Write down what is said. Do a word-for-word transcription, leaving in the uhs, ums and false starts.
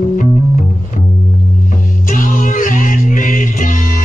Don't let me down.